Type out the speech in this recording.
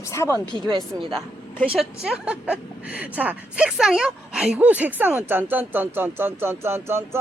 4번 비교했습니다. 되셨죠? 자, 색상이요? 아이고, 색상은 짠짠짠짠짠짠짠짠.